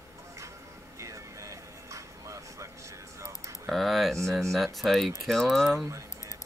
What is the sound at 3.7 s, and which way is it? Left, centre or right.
Speech, centre.